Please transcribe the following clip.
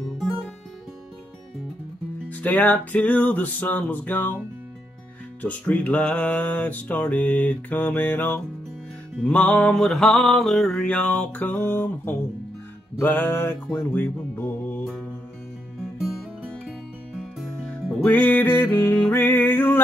Stay out till the sun was gone, till street lights started coming on. Mom would holler, y'all come home, back when we were boys. We didn't realize.